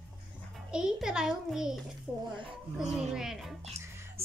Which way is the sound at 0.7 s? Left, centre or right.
Centre.